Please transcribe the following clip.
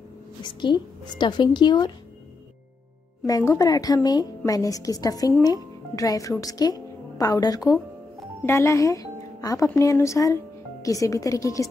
इसकी स्टफिंग की ओर। मैंगो पराठा में मैंने इसकी स्टफिंग में ड्राई फ्रूट्स के पाउडर को डाला है। आप अपने अनुसार किसी भी तरीके की।